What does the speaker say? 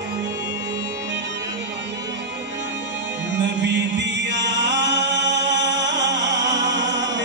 नबी दिया।